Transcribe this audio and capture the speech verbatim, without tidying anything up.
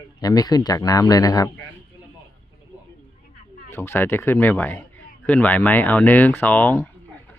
ยังไม่ขึ้นจากน้ำเลยนะครับ สงสัยจะขึ้นไม่ไหว ขึ้นไหวไหมเอาหนึ่งสอง